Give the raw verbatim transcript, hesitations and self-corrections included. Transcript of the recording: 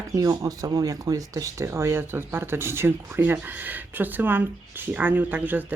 Miłą osobą, jaką jesteś Ty. O Jezus, bardzo Ci dziękuję. Przesyłam Ci, Aniu, także.